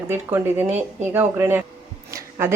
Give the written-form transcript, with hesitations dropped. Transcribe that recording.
ತೆಗೆದಿಟ್ಕೊಂಡಿದ್ದೀನಿ. ಈಗ ಒಗ್ಗರಣೆ ಅದೇ.